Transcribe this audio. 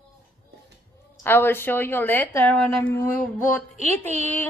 I will show you later when I'm both eating.